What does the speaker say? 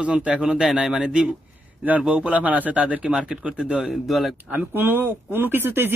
পর্যন্ত এখনো দেয় নাই, মানে দিব। যেমন বউ পোলাপান আছে তাদেরকে মার্কেট করতে দেওয়া লাগে। আমি কোনো কিছুতেই।